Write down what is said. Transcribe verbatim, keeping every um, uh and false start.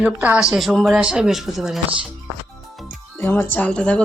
লোকটা আসে সোমবারে আসে, বৃহস্পতিবারে আসে। আমার চালটা দেখো।